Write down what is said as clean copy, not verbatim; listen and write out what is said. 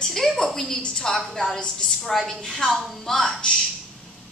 Today what we need to talk about is describing how much